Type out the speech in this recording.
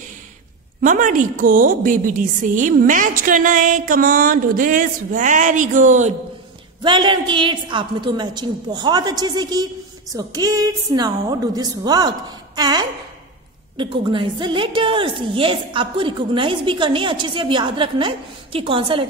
Mama D को baby D से match करना है। Come on, do this. Very good, well done kids, आपने तो मैचिंग बहुत अच्छे से की। So kids, now do this work and recognize the letters. Yes, आपको रिकॉग्नाइज भी करने हैं अच्छे से, अब याद रखना है कि कौन सा लेटर।